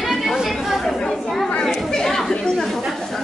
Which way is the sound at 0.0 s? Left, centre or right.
Centre.